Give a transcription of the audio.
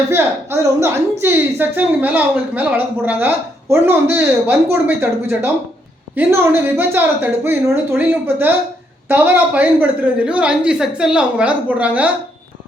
FIR அதில் வந்து 5 செக்ஷனுக்கு மேலே அவங்களுக்கு மேலே வழக்கு போடுறாங்க. ஒன்று வந்து வன்கொடுமை தடுப்பு சட்டம், இன்னொன்று விபச்சார தடுப்பு, இன்னொன்று தொழில்நுட்பத்தை தவறாக பயன்படுத்துறதுன்னு சொல்லி ஒரு 5 செக்ஷனில் அவங்க வழக்கு போடுறாங்க.